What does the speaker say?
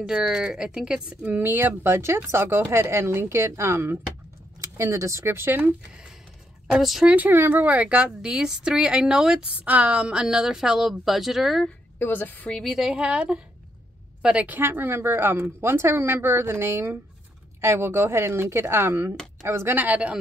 I think it's Mia Budgets. I'll go ahead and link it in the description. I was trying to remember where I got these three. I know it's another fellow budgeter. It was a freebie they had, but I can't remember. Once I remember the name, I will go ahead and link it. I was going to add it on